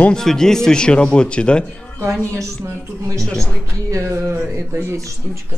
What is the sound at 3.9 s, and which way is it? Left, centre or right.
Speech, right.